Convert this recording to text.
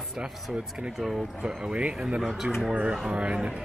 Stuff, so it's gonna go put away, and then I'll do more on